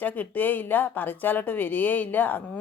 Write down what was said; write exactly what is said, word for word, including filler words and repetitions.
കിട്ടുകയില്ല, പറിച്ചാലോട്ട് വരികയില്ല.